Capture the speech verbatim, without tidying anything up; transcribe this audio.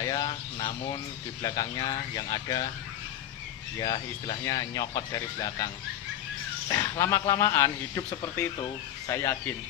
Namun di belakangnya yang ada ya istilahnya nyokot dari belakang. Lama-kelamaan hidup seperti itu, saya yakin.